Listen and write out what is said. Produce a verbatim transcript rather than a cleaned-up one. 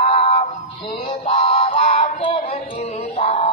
Sitaram Jai Sita.